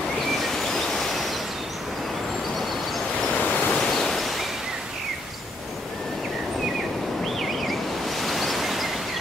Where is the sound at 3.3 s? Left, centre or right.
Left.